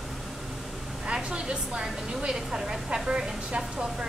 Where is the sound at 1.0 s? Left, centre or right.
Right.